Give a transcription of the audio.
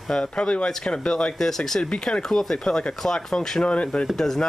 Probably why it's kind of built like this. Like I said, it'd be kind of cool if they put like a clock function on it, but it does not.